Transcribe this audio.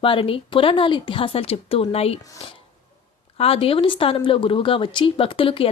వారిని పురాణాలు, ఇతిహాసాలు చెప్తూ ఉన్నాయి. ఆ దేవుని స్థానంలో గురువుగా వచ్చి భక్తులకు